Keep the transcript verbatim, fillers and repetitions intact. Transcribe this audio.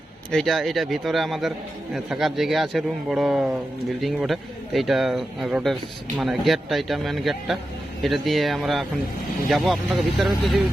এইটা এটা ভিতরে আমাদের থাকার জায়গা আছে, রুম, বড় বিল্ডিং বটে। তো এইটা রোডের মানে গেটটা, এটা মেন গেটটা, এটা দিয়ে আমরা এখন যাব। আপনাকে ভিতরে কিছু।